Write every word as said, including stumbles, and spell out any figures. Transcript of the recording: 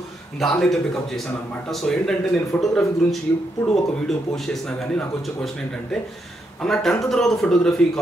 దాన్ని అయితే పికప్ చేశాను అనమాట. సో ఏంటంటే నేను ఫోటోగ్రఫీ గురించి ఎప్పుడు ఒక వీడియో పోస్ట్ చేసినా కానీ నాకు వచ్చే క్వశ్చన్ ఏంటంటే, అన్న టెన్త్ తర్వాత ఫోటోగ్రఫీ.